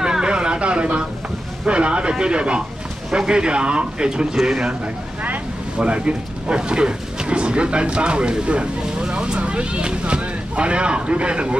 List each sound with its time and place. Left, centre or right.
0.0 s a sound: right
1.7 s a man's voice: right
5.8 s speech: right